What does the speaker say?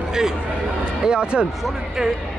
8. 8 out of 10. Solid 8.